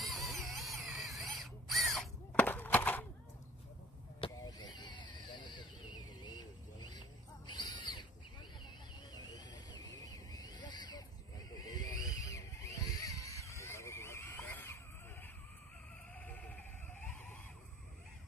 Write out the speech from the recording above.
Vibe, like it's almost like it was a layer of gel in there. Like if I open up my knee, it hurts. If I put weight on it, and if I open up too fast, it hurts. I open.